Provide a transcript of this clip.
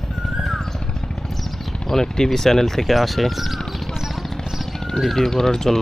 অনেক TV channel থেকে আসে ভিডিও করার জন্য।